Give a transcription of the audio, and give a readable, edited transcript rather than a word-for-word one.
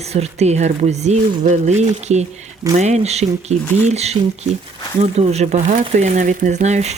Сорти гарбузів великі, меншенькі, більшенькі. Ну, дуже багато, я навіть не знаю,